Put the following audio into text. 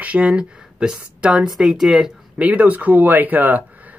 The stunts they did, maybe those cool, like,